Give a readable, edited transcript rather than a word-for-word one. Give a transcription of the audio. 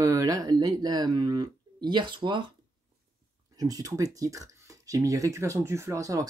Hier soir, je me suis trompé de titre. J'ai mis récupération du Florassant alors que